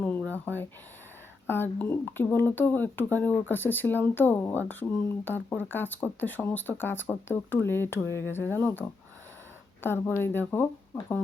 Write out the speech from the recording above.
নোংরা হয়। আর কি বলতো, একটুখানি ওর কাছে ছিলাম তো, আর তারপর কাজ করতে, সমস্ত কাজ করতে একটু লেট হয়ে গেছে জানো তো। তারপরেই দেখো এখন।